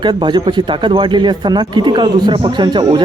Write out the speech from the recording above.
तालुक्यात भाजपची ताकद वाढलेली असताना किती काळ दुसऱ्या पक्षांच्या ओझ्या.